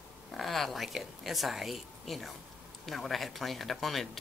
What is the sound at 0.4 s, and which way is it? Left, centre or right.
A woman's voice, centre.